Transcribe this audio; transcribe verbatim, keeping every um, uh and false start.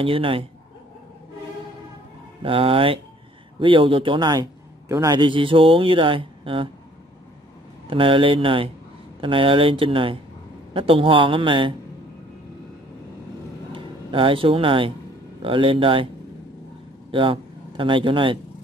Như thế này. Đấy. Ví dụ chỗ chỗ này, chỗ này thì sẽ xuống dưới đây. À. Thằng này là lên này, thằng này là lên trên này. Nó tuần hoàn á mà. Đấy, xuống này, rồi lên đây. Được không? Thằng này chỗ này.